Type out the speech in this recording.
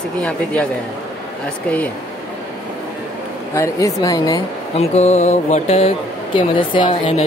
कि यहाँ पे दिया गया है आज का ये। और इस भाई ने हमको वाटर के मदद से एनर्जी।